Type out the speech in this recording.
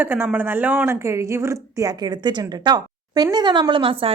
ഇതൊക്കെ നമ്മൾ നല്ലോണം കഴുകി വൃത്തിയാക്കി എടുത്തിട്ടുണ്ട് കേട്ടോ. പിന്നെ ഇതാ നമ്മൾ മസാല.